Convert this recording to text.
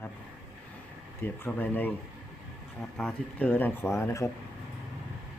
ครับ เสียบเข้าไปใน capacitor ด้านขวานะครับ